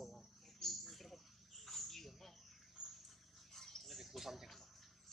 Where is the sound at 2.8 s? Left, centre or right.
Right.